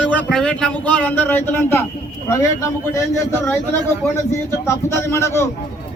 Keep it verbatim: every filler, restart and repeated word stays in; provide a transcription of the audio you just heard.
కూడా ప్రైవేట్లు అమ్ముకోవాలి అందరు రైతులంతా. ప్రైవేట్లు అమ్ముకుంటే ఏం చేస్తారు? రైతులకు బోనస్ ఇచ్చి తప్పుతుంది మనకు.